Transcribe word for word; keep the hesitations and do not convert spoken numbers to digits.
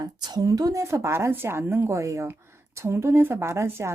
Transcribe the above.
정돈해서 말하지 않는 거예요. 정돈해서 말하지.